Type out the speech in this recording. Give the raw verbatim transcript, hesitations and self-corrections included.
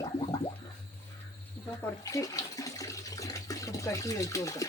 ഇപ്പോൾ കുറച്ച് കട്ടി ഒഴിച്ച് കൊടുക്കണം.